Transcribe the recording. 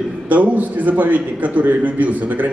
Даурский заповедник, который любился на границе.